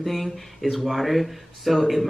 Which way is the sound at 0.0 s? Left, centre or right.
Centre.